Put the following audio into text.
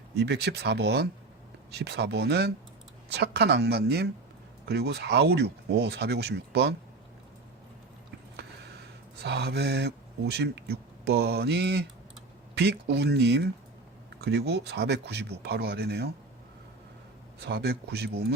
214번, 14번은 착한 악마님, 그리고 456, 오, 456번. 456번이 빅우님, 그리고 495 바로 아래네요. 495는.